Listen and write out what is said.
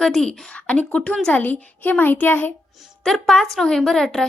कधी आणि कुठून झाली हे माहिती आहे? तर 5 नोव्हेंबर.